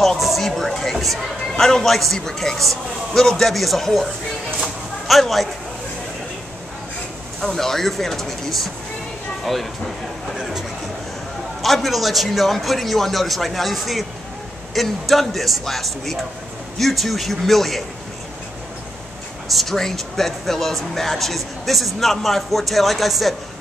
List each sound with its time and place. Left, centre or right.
0.0 s a sound: centre
1.5 s a man's voice: centre
7.3 s a man's voice: centre
11.6 s speech: centre
19.5 s speech: centre